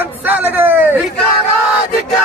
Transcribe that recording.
ಸಾಲಗೆ.